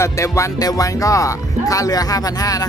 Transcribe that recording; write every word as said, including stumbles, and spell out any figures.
เต็มวันเต็มวันก็ค่าเรือ ห้าพันห้าร้อยนะ